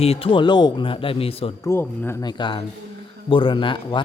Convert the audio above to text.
ทั่วโลกนะ ได้มีส่วนร่วมนะ ในการบูรณะวัด